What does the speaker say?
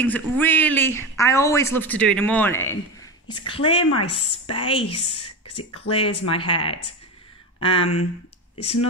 Things that really I always love to do in the morning is clear my space, because it clears my head. It's another